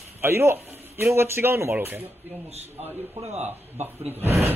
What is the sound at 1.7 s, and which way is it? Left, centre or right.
Speech, right.